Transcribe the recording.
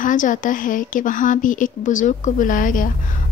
कहा जाता है कि वहाँ भी एक बुज़ुर्ग को बुलाया गया।